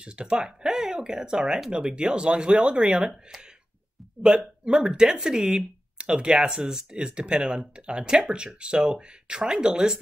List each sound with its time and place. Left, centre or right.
0.0 s speech: right
4.2 s speech: centre